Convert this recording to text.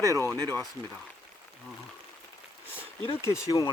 아래로 내려왔습니다. 이렇게 시공을.